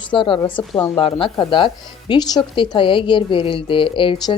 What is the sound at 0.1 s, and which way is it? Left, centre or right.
Speech, centre.